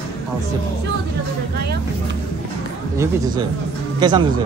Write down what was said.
80. 치워드려도 될까요? 여기 주세요. 계산 주세요.